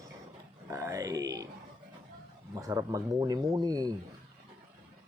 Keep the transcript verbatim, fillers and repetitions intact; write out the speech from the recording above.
Ay, masarap magmuni-muni.